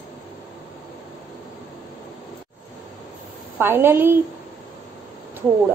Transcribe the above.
Finally थोड़ा।